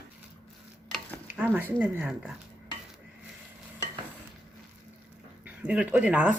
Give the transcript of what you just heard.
아, 맛있는 냄새 난다. 이걸 어디 나가서.